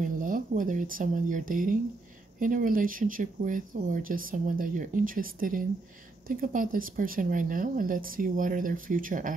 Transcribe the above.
In love, whether it's someone you're dating, in a relationship with, or just someone that you're interested in. Think about this person right now and let's see what are their future